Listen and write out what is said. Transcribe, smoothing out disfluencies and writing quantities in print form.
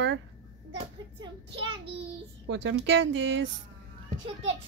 I'm gonna put some candies. Put some candies. Trick or